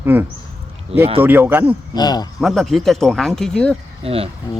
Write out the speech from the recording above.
เลขตัวเดียวกัน มันมาผิดแต่ตัวหางซื่อ เออ